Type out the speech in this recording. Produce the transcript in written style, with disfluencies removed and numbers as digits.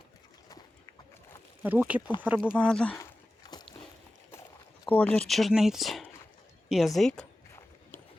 Руки пофарбувала. Колір чорниць, язик.